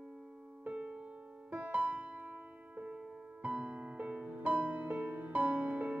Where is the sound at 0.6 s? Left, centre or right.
Right.